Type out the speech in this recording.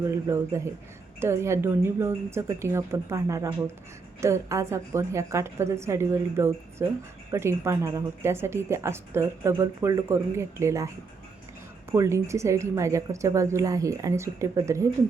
Blouse आहे. तर ह्या दोन्ही ब्लाऊजचं कटिंग आपण पाहणार आहोत. तर आज आपण ह्या काठपदर साडीवरील ब्लाऊजचं कटिंग पाहणार आहोत. त्यासाठी इथे अस्तर डबल फोल्ड करून घेतलेला आहे. फोल्डिंगची साईड ही माझ्याकडच्या बाजूला आहे आणि सुट्टे पदर हे.